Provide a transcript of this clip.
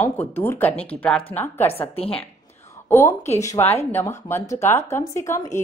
को दूर करने की प्रार्थना कर सकते हैं। ओम केशवाय नमः मंत्र का कम से कम